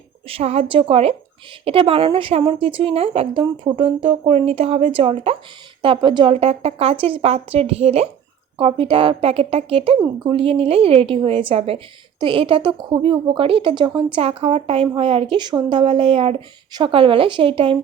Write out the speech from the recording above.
সাহায্য করে। এটা বানানো সেমন কিছুই না, একদম ফুটন্ত করে নিতে হবে জলটা। তারপর জলটা একটা কাচের পাত্রে ঢেলে কফিটা প্যাকেটটা কেটে গুলিয়ে নিলেই রেডি হয়ে যাবে। তো এটা তো খুবই উপকারী। এটা যখন চা খাওয়ার টাইম হয় আর কি, সন্ধ্যাবেলায় আর সকালবেলায়, সেই টাইম।